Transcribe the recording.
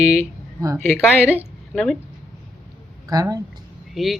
हे काय रे नवीन? काय माहित. ही.